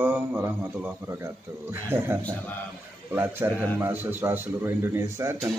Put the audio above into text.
Warahmatullahi wabarakatuh. Pelajar dan mahasiswa seluruh Indonesia dan